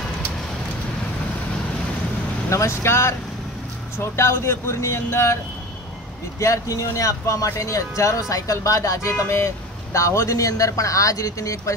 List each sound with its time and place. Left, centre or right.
2.5 s speech: left
6.4 s speech: left